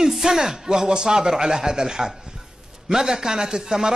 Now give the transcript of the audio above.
سنة وهو صابر على هذا الحال. ماذا كانت الثمرة؟